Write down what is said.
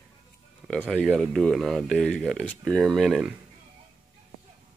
That's how you got to do it nowadays. You got to experiment and